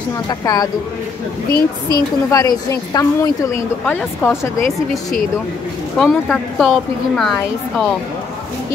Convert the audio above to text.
No atacado, 25 no varejo. Gente, tá muito lindo. Olha as costas desse vestido, como tá top demais, ó.